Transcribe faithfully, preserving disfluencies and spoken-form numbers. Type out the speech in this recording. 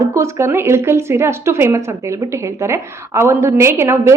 ಅದಕ್ಕೋಸ್ಕರನೇ ಇಳಕಲ್ ಸೀರೆ ಅಷ್ಟು ಫೇಮಸ್ ಅಂತ ಹೇಳ್ಬಿಟ್ಟು ಹೇಳ್ತಾರೆ. ಆ ಒಂದು ನೇಯ್ಗೆ ನಾವು ಬೇರೆ.